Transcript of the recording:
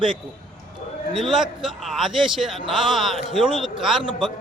ಬೇಕು ನಿಲ್ಲಕ್ಕೆ ಆದೇಶ. ನಾ ಹೇಳೋದು ಕಾರಣ.